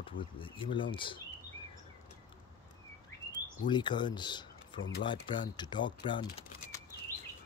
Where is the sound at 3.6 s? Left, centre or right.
Centre.